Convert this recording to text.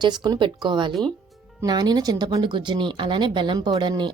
చేసుకుని పెట్టుకోవాలి. నానిన చింతపండు గుజ్జుని అలానే బెల్లం పౌడర్ని.